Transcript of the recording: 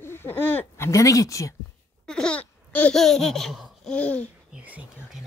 I'm gonna get you. Oh, you think you're gonna